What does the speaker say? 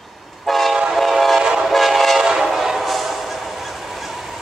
(no speech)